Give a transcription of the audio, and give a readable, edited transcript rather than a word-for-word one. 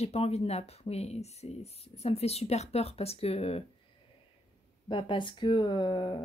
J'ai pas envie de nappe, oui, ça me fait super peur parce que. Bah parce que.